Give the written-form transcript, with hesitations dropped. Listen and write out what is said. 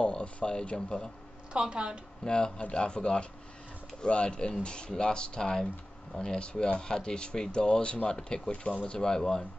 Of Firejumper. Can't count. No, I forgot. Right, and last time on yes, we had these three doors and we had to pick which one was the right one.